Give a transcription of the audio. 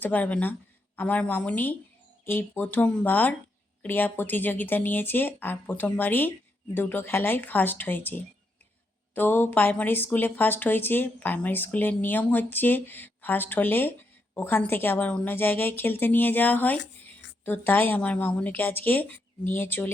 পারবে না। আমার মামুনি এই প্রথমবার ক্রীড়া প্রতিযোগিতা নিয়েছে আর প্রথমবারই দুটো খেলায় ফার্স্ট হয়েছে। তো প্রাইমারি স্কুলে ফার্স্ট হয়েছে। প্রাইমারি স্কুলের নিয়ম হচ্ছে ফার্স্ট হলে ওখান থেকে আবার অন্য জায়গায় খেলতে নিয়ে যাওয়া হয়। তো তাই আমার মামুনিকে আজকে নিয়ে চলে।